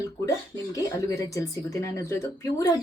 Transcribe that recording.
ಕೂಡ ನಿಮಗೆ aloe vera gel ಸಿಗುತ್ತೆ. ನಾನು ಅದರದ್ದು ಪ್ಯೂರ್.